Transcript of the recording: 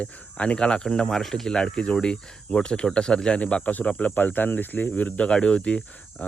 आणि काल अखंड महाराष्ट्राची लाडकी जोडी गोटचा छोटा सर्जा आणि बकासूर आपल्या पलताना दिसली. विरुद्ध गाडी होती.